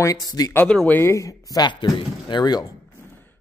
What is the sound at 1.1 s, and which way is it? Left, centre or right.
Speech, left.